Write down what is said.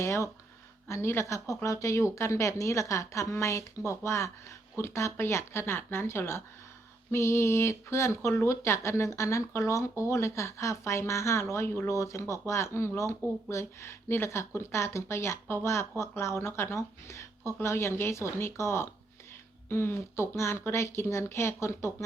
แล้ว อันนี้แหละค่ะ พวกเราจะอยู่กันแบบนี้แหละค่ะทำไมถึงบอกว่าคุณตาประหยัดขนาดนั้นเชียวเหรอ มีเพื่อนคนรู้จักอันนึง อันนั้นก็ร้องโอ้เลยค่ะ ค่าไฟมา500 ยูโรถึงบอกว่า ร้องอูกเลย นี่แหละค่ะ คุณตาถึงประหยัดเพราะว่าพวกเราเนาะค่ะเนาะ พวกเราอย่างยายสนนี่ก็ ตกงานก็ได้กินเงินแค่คนตก